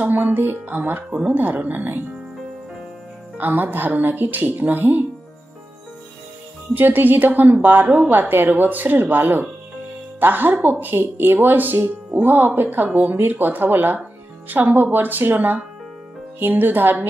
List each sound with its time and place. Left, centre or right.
0.0 s speech: right
3.3 s speech: right
6.7 s speech: right